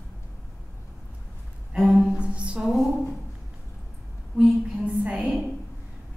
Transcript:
And so we can say